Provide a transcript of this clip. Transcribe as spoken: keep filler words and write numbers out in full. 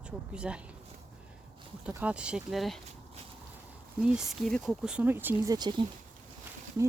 Çok güzel. Portakal çiçekleri. Mis gibi kokusunu içinize çekin. Mis.